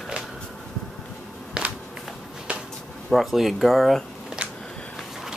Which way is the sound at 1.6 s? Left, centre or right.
Centre.